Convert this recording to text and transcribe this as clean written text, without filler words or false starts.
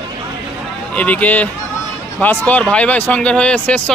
এদিকে ভাস্কর ভাই ভাই সঙ্গের হয়ে শেষ।